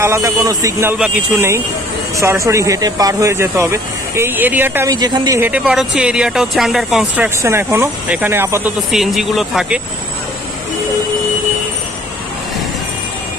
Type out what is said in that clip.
আলাদা কোনো সিগন্যাল বা কিছু নেই, সরাসরি হেঁটে পার হয়ে যেতে হবে। এই এরিয়াটা আমি যেখান দিয়ে হেঁটে পার হচ্ছি, এরিয়াটা হচ্ছে আন্ডার কনস্ট্রাকশন এখনো। এখানে আপাতত সিএনজি গুলো থাকে।